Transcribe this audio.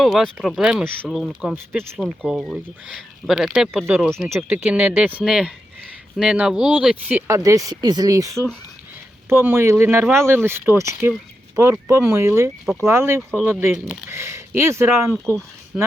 У вас проблеми з шлунком, з підшлунковою. Берете подорожничок, тільки не десь не на вулиці, а десь із лісу. Помили, нарвали листочків, помили, поклали в холодильник. І зранку.